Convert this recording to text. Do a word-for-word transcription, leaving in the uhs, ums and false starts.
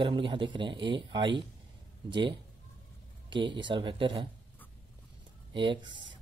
अगर हम लोग यहाँ देख रहे हैं ए आई जे के, ये सारा वेक्टर है, एक्स।